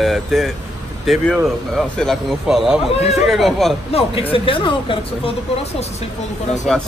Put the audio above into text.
Teve, eu sei lá como eu falar, mano. O que você quer que eu fale? Não, o que você quer não? Eu quero que você fale do coração. Você sempre falou do coração.